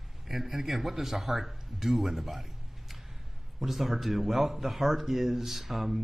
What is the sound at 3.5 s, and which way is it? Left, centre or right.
Speech, centre.